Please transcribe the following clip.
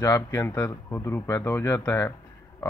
पंजाब के अंदर खुदरू पैदा हो जाता है।